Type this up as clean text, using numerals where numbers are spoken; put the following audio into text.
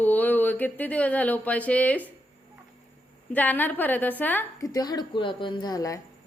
होय होय, किती दिवस झालं उपाशीस? जाणार परत असा? किती हडकुळा पण झालाय.